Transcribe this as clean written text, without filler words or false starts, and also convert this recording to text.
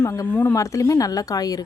அங்கே 3 மரத்துலையுமே நல்லா காய் இருக்குது.